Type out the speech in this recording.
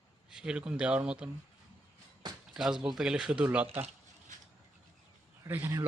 সেরকম দেওয়ার মতন গাছ বলতে গেলে শুধু লতা। আর এখানে।